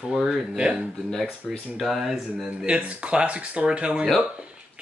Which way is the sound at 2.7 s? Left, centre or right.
Right.